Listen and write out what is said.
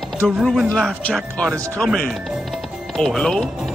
The Ruined Life jackpot is coming. Oh, hello?